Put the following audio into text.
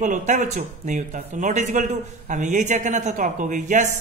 होता है बच्चों? नहीं होता। तो not is equal to, हमें यही चेक करना था, तो आप कहोगे यस।